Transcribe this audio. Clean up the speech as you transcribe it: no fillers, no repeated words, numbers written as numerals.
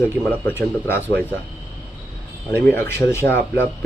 की मला प्रचंड त्रास व्हायचा आणि मी अक्षरशः आपल्या.